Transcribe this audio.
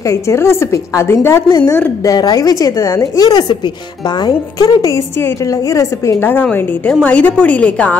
കഴിച്ച റെസിപ്പി. അതിന്റെ അകത്ത് നിന്ന് ഡെറൈവ് ചെയ്തതാണ് ഈ റെസിപ്പി. ഭയങ്കര ടേസ്റ്റി ആയിട്ടുള്ള ഈ റെസിപ്പി ഉണ്ടാക്കാൻ വേണ്ടിയിട്ട് മൈദപ്പൊടിയിലേക്ക്